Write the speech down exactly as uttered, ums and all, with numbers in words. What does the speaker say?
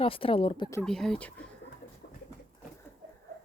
Австралорпики бігають.